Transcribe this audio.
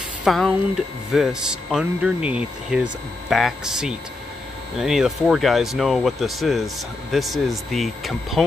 Found this underneath his back seat. And any of the Ford guys know what this is. This is the component.